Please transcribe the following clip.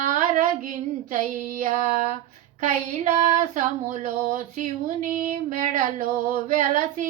ఆరగించయ్యా. కైలాసములో శివుని మెడలో వెలసి.